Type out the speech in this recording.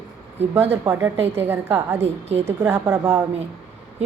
ఇబ్బందులు పడ్డట్టయితే కనుక అది కేతుగ్రహ ప్రభావమే.